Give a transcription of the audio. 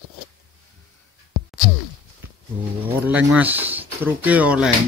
Oh, oleng Mas, truke oleng.